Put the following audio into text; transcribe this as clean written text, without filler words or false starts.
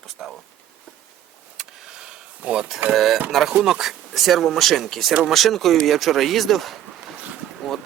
Поставив. От, на рахунок сервомашинки. Сервомашинкою я вчора їздив. От,